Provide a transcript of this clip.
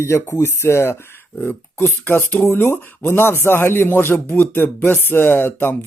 Якусь каструлю, вона взагалі може бути без там.